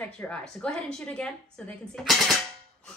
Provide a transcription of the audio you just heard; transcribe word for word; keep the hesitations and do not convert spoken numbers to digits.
Protect your eye. So go ahead and shoot again so they can see.